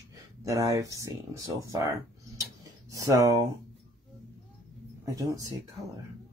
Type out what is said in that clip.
that I've seen so far. So, I don't see a color.